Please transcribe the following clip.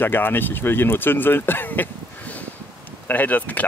Ja gar nicht, ich will hier nur zünseln. Dann hätte das geklappt.